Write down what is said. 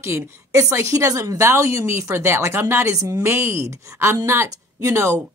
It's like he doesn't value me for that. Like, I'm not his maid. I'm not, you know,